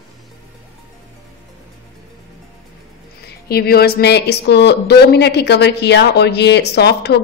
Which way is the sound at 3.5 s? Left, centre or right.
Left.